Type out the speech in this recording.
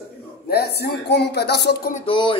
Né? Se um come um pedaço, o outro come dois.